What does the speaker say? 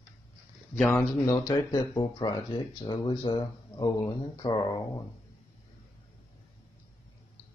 John's in Military Pit Bull Project, so was Olin and Carl. And